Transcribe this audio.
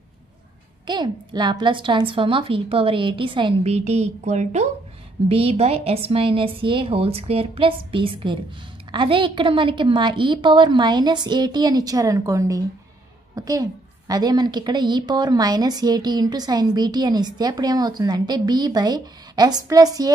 Okay, Laplace transform of e power at sine bt equal to b by s minus a whole square plus b square. అదే ఇక్కడ మనకి ఈ power minus ఏటీ అని ఇచ్చారనుకోండి. Okay, అదే మనకి ఇక్కడ e power minus at into sine bt అని ఇస్తే అప్పుడు ఏమవుతుందంటే b by s plus a.